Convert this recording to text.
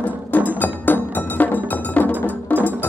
(no speech)